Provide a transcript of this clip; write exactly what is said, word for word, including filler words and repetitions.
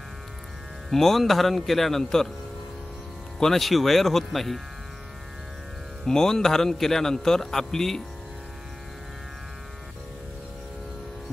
मौन धारण केल्यानंतर कोणाशी वैर होत नाही. मौन धारण केल्यानंतर आपली.